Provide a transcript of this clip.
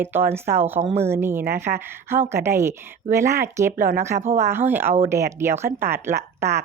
ตอนเช้าของมื้อนี้นะคะ เฮาก็ได้เวลาเก็บแล้วนะคะ เพราะว่าเฮาให้เอาแดดเดียว คันตาก